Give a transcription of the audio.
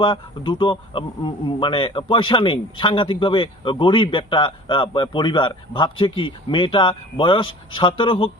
দুটো মানে পয়সা নেই, সাংঘাতিকভাবে গরিব একটা পরিবার। ভাবছে কি মেয়েটা বয়স 17 হোক।